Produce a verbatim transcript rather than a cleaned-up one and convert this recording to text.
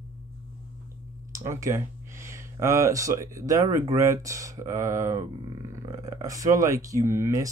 Okay. Uh, so that regret, um, I feel like you missed.